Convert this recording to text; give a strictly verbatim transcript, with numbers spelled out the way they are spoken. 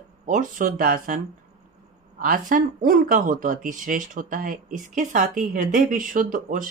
और शुद्ध आसन, आसन ऊन का हो तो अति श्रेष्ठ होता है। इसके साथ ही हृदय भी शुद्ध और।